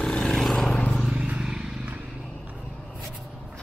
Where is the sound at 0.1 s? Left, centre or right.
Centre.